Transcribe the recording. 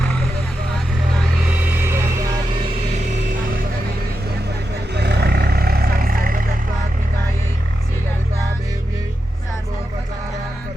Shri లలితాదేవ్యై. సర్వోపచారాన్.